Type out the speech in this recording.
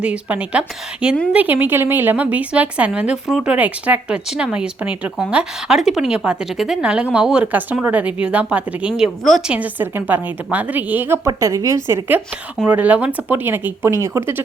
Use பண்ணிக்கலாம். எந்த கெமிக்கலுமே இல்லாமல் பீஸ்வேக்ஸ் அண்ட் வந்து ஃப்ரூட்டோட எக்ஸ்ட்ராக்ட் வச்சு நம்ம யூஸ் பண்ணிட்டு இருக்கோங்க. அடுத்து இப்போ நீங்கள் பார்த்துட்டு இருக்குது நலங்கு மாவு ஒரு கஸ்டமரோட ரிவ்யூ தான் பார்த்துருக்கீங்க. எவ்வளோ சேஞ்சஸ் இருக்குன்னு பாருங்கள். இது மாதிரி ஏகப்பட்ட ரிவ்யூஸ் இருக்குது. உங்களோட love and support எனக்கு இப்போ நீங்கள் கொடுத்துட்டு.